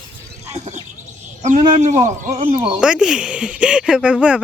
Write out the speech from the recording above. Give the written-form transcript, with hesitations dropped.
এমনি না, এমনি বহ, এমনি বহ। ওই।